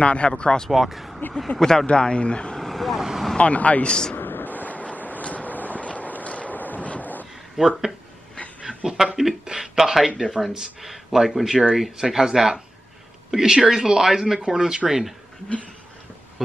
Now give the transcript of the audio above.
Not have a crosswalk without dying on ice. We're loving the height difference. Like when Sherry, it's like, how's that? Look at Sherry's little eyes in the corner of the screen.